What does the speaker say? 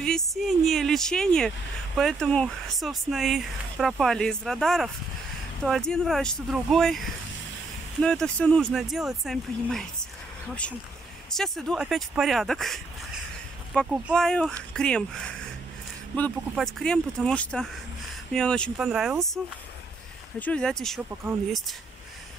Весеннее лечение, поэтому, собственно, и пропали из радаров. То один врач, то другой. Но это все нужно делать, сами понимаете. В общем, сейчас иду опять в порядок. Покупаю крем. Буду покупать крем, потому что мне он очень понравился. Хочу взять еще, пока он есть.